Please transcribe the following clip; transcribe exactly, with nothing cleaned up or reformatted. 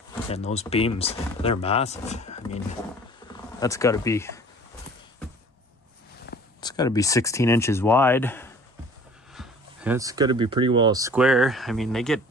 And those beams, they're massive. I mean, that's gotta be, it's gotta be sixteen inches wide. It's gotta be pretty well square. I mean, they get